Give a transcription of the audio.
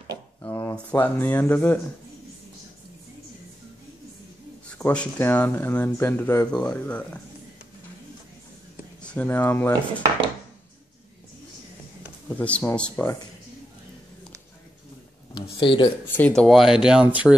I want to flatten the end of it, squash it down, and then bend it over like that. So now I'm left with a small spike. Feed the wire down through.